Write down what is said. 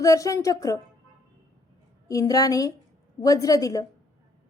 सुदर्शन चक्र, इंद्राने वज्र दिलं.